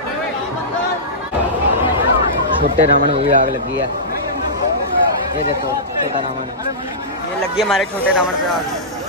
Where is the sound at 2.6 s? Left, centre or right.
Right.